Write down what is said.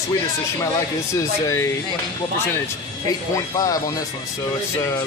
Sweeter, so she might like it. This is a, what percentage? 8.5 on this one, so it's a